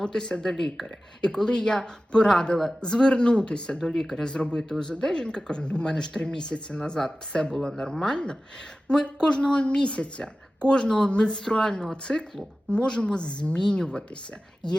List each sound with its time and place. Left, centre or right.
0.0 s speech: centre
0.5 s speech: centre
1.2 s speech: centre